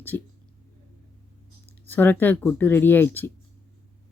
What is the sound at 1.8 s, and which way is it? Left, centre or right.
Speech, centre.